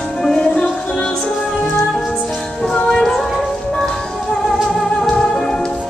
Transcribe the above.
When I close my eyes, going out of my head.